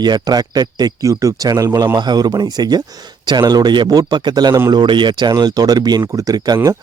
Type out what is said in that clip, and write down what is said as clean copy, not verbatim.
Tractor tech YouTube channel மூலமாக விற்பனை செய்ய சேனலுடைய போர்ட் பக்கத்தில் நம்மளுடைய சேனல் தொடர்பு எண் கொடுத்துருக்காங்க.